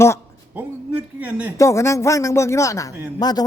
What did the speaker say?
เนาะ ผมงึดคือกันนี่ เจ้าก็นั่งฟังนั่งเบิ่งอยู่เนาะน่ะ แม่น มาจัง